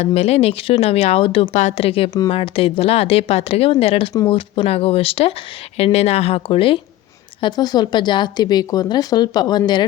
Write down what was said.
ಆದಮೇಲೆ ನೆಕ್ಸ್ಟು ನಾವು ಯಾವುದು ಪಾತ್ರೆಗೆ ಮಾಡ್ತಾಯಿದ್ವಲ್ಲ ಅದೇ ಪಾತ್ರೆಗೆ ಒಂದು 2-3 ಸ್ಪೂನ್ ಆಗುವಷ್ಟೇ ಎಣ್ಣೆನ ಹಾಕ್ಕೊಳ್ಳಿ. ಅಥವಾ ಸ್ವಲ್ಪ ಜಾಸ್ತಿ ಬೇಕು ಅಂದರೆ ಸ್ವಲ್ಪ ಒಂದೆರಡು.